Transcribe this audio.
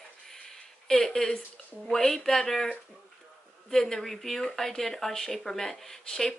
It is way better than the review I did on Shapermint.